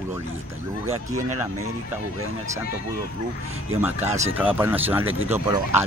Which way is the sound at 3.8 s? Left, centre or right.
Centre.